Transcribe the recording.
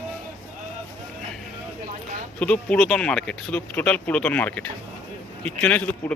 শুধু পুরাতন মার্কেট, শুধু টোটাল পুরাতন মার্কেট, কিচ্ছু নেই, শুধু পুরাতন।